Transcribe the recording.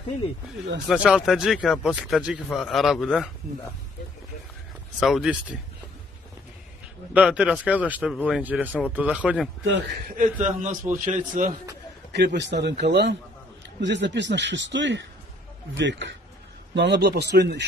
Сначала таджики, а после таджиков арабы, да? Да. Саудисты. Да, ты рассказывай, чтобы было интересно. Вот заходим. Так, это у нас получается крепость Нарын-Кала. Здесь написано 6 век. Но она была построена.